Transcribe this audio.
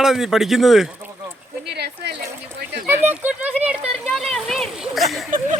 നീ പഠിക്കുന്നത്? കുഞ്ഞു രസമല്ലേ കുഞ്ഞു പോയിട്ട്.